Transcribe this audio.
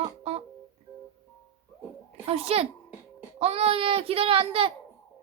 아, shit! 어, 나, 얘 기다려, 안 돼!